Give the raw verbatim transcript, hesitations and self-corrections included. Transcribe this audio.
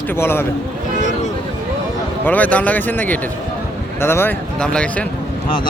একটু বড় হবে। বড় ভাই, দাম লাগাইছেন নাকি এটার? দাদা ভাই, দাম লাগাইছেন? হ্যাঁ।